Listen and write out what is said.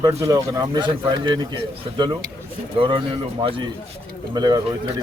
అభ్యర్థుల ఒక nomination file చేయడానికి పెద్దలు గౌరవనీయులు మాజీ ఎమ్మెల్యే గారు రోహిత్ రెడ్డి.